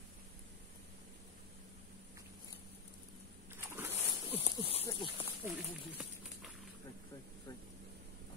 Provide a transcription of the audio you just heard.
Strike, strike, strike.